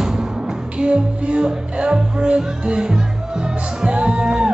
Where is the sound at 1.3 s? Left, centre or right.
Right.